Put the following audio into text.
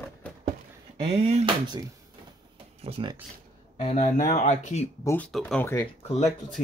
And let me see what's next. And now I keep booster, okay, collector.